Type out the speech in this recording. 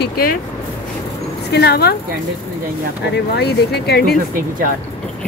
ठीक है, इसके अलावा कैंडल्स मिल जाएंगे आपको। अरे वाह, ये देखें कैंडल्स 250 की 4।